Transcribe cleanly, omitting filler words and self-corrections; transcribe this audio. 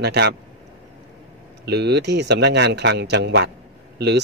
นะครับ หรือที่สำนักงานคลังจังหวัดหรือ